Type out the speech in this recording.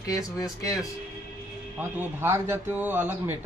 Case vs case. हाँ तो वो भाग जाते, वो अलग मैटर।